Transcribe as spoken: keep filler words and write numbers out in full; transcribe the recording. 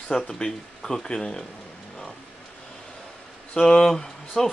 Just have to be cooking it, you know. So, so.